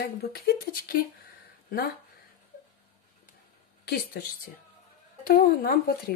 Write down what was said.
Якби квіточки на кісточці. То нам потрібно.